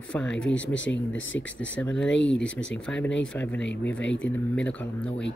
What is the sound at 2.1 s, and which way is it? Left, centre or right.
Speech, left.